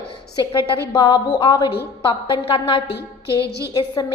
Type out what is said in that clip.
Secretary Babu Avani, Pappan Kannatti, KGSMA.